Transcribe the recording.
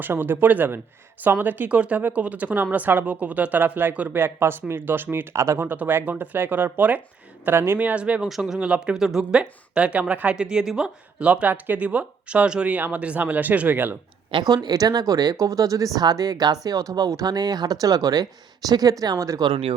সমস্যার মধ্যে পড়ে যাবেন। সো আমাদের কি করতে হবে, কবুতর যখন আমরা ছাড়বো, কবুতর তারা ফ্লাই করবে 5 মিনিট, 10 মিনিট, আধা ঘন্টা অথবা 1 ঘন্টা ফ্লাই করার পরে তারা নেমে আসবে এবং সঙ্গে সঙ্গে লফটের ভিতর ঢুকবে। তাদেরকে আমরা খাইতে দিয়ে দিব, লফটা আটকে দিব, সরাসরি আমাদের ঝামেলা শেষ হয়ে গেল। এখন এটা না করে কবুতর যদি ছাদে, গাছে অথবা উঠানে হাঁটাচলা করে, সেক্ষেত্রে আমাদের করণীয়।